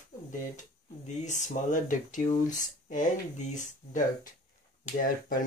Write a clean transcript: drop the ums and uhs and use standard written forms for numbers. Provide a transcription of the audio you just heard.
That these smaller ductules and these duct, they are